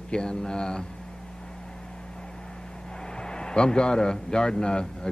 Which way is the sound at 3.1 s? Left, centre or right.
Left.